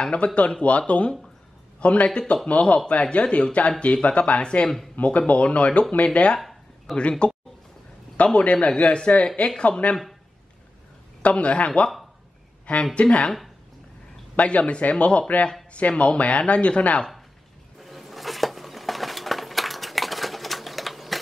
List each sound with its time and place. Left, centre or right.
0.0 s a man's voice: left
11.2 s speech: left
12.9 s speech: left
14.3 s speech: left
17.7 s a sound: centre